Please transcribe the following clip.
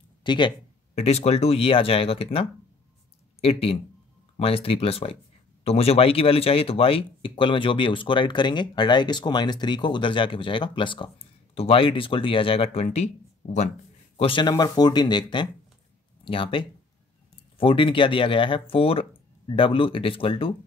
ठीक है, it is equal to ये आ जाएगा कितना, 18 minus 3 plus Y. तो मुझे y की वैल्यू चाहिए तो y equal में जो भी है उसको राइट करेंगे, हटाए किसको, -3 को, उधर जाके हो जाएगा प्लस का, तो y it equal to ये आ जाएगा 21। क्वेश्चन नंबर 14 देखते हैं। यहाँ पे 14 क्या दिया गया है, 4w it equal to